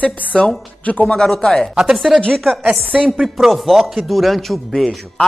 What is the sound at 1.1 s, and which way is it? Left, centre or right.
Speech, centre.